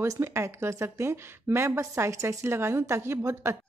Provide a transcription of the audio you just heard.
वो इसमें ऐड कर सकते हैं। मैं बस साइड साइड से लगा रही हूँ ताकि ये बहुत।